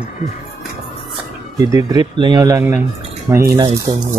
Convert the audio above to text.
I-drip lang nyo lang ng mahina ito.